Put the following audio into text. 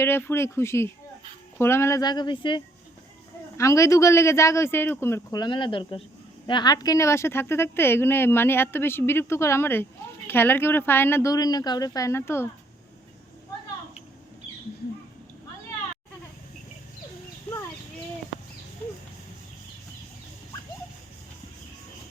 এরা পুরে খুশি, খোলামেলা জায়গা পাইছে। আমগাই দুগার লেগে জায়গা হয়েছে, এরকমের খোলামেলা দরকার। আটকে নিয়ে বাসা থাকতে থাকতে এগুলো মানে এত বেশি বিরক্ত করে আমারে, খেলার কেউ পায় না, দৌড়ে না কাউরে পায় না তো।